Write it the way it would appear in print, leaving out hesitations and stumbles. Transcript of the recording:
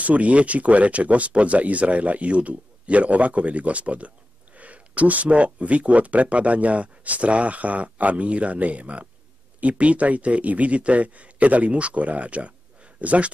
Su riječi koje reče Gospod za Izraela i Judu, jer ovako veli Gospod. Čusmo viku od prepadanja, straha, a mira nema. I pitajte i vidite, e da li muško rađa. Zašto?